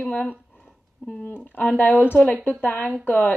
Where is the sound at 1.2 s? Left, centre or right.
Left.